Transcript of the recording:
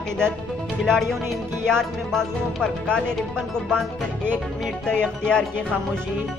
अक़ीदत। खिलाड़ियों ने इनकी याद में बाजुओं पर काले रिबन को बांधकर 1 मिनट तक इख्तियार की खामोशी।